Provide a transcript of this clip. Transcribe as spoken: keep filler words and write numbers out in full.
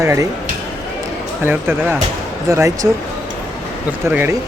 ಗಾಡಿ ಅಲ್ಲಿ ಹೋಗ್ತಾ ಇದ್ದಾರಾ? ಅದು ರಾಯಚೂರು ಹೋಗ್ತಾರೆ ಗಾಡಿ.